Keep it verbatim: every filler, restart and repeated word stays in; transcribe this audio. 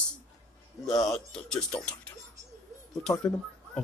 No, just don't talk to them. Don't talk to them.